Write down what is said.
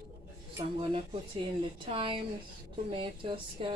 So I'm going to put in the thyme, tomato, scallion.